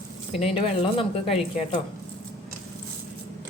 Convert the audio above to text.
പിന്നെ അതിന്റെ വെള്ളം നമുക്ക് കഴിക്കാം കേട്ടോ.